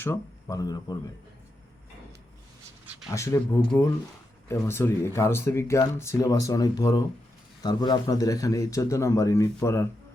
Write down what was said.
ভালো করে পড়বেন। আসলে ভূগোল এবং গার্হস্থ্য বিজ্ঞান সিলেবাস অনেক বড়। তারপরে আপনাদের এখানে 14 নম্বর ইউনিট পড়ার।